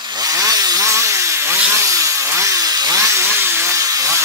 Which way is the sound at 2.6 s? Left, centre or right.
Right.